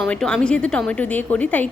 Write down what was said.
Tomato, আমি যেহেতু tomato দিয়ে করি তাই।